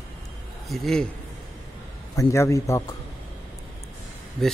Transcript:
ఇది పంజాబీ బాగ్.